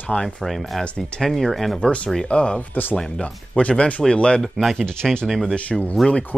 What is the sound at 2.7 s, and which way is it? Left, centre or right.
Speech, left.